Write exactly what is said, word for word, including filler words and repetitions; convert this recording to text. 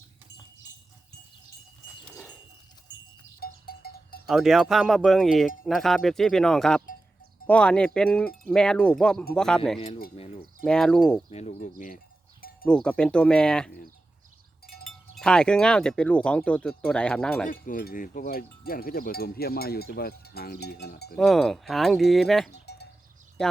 เอาเดี๋ยวพามาเบิงอีกนะครับ FC พี่น้องครับพ่อนี่เป็นแม่ลูกบ่บ่ครับเนี่ย แม่ลูกแม่ลูก แม่ลูก แม่ลูกลูกแม่ ลูกก็เป็นตัวแม่ แม่ ท้ายคืองามจะเป็นลูกของตัวตัวตัวใดครับนั่งนั่น ตัวนี้เพราะว่าย่านเขาจะผสมเทียมมาอยู่แต่ว่าหางดีขนาดตัว เออ หางดีไหม